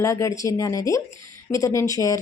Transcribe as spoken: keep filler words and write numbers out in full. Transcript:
ఎలా గడిచింది అనేది మీతో నేను షేర్.